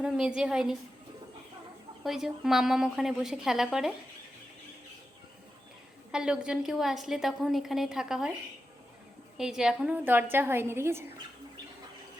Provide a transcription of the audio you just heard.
মেজে হয়নি। ওই যে মাম্মাম ওখানে বসে খেলা করে, আর লোকজন কেউ আসলে তখন এখানে থাকা হয়। এই যে এখনও দরজা হয়নি, দেখেছ?